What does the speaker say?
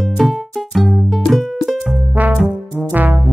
(no speech)